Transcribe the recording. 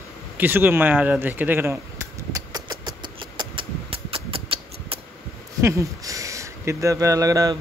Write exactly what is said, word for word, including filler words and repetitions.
किसी को मजा आ जाए देख के, देख रहे हो कितना प्यारा लग रहा है।